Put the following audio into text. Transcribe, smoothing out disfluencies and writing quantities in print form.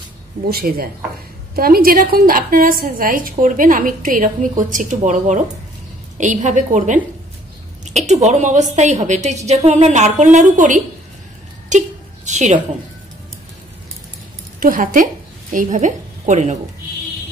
বসে যায়। তো আমি যেরকম আপনারা সাইজ করবেন, আমি একটু এরকমই করছি, একটু বড় বড় এইভাবে করবেন। একটু গরম অবস্থায় হবে এটা, যেরকম আমরা নারকোল নাড়ু করি ঠিক সেরকম। একটু হাতে এইভাবে করে নেব।